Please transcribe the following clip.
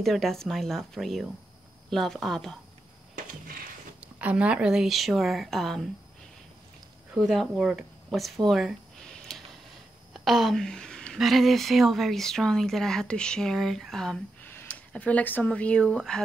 Neither does my love for you. Love, Aabha. I'm not really sure who that word was for. But I did feel very strongly that I had to share it. I feel like some of you